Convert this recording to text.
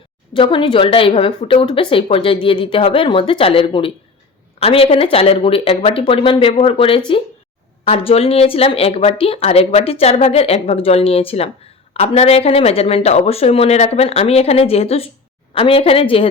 যখনই জলটা এইভাবে ফুটে উঠবে সেই পর্যায়ে দিয়ে দিতে হবে এর মধ্যে চালের গুঁড়ি। আমি এখানে চালের গুঁড়ি এক বাটি পরিমাণ ব্যবহার করেছি, আর জল নিয়েছিলাম এক বাটি, আর এক বাটি চার ভাগের এক ভাগ জল নিয়েছিলাম। আপনারা এখানে মেজারমেন্টটা অবশ্যই মনে রাখবেন। আমি এখানে যেহেতু।